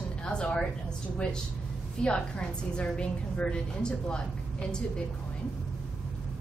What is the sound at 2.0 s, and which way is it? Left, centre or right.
A woman's voice, centre.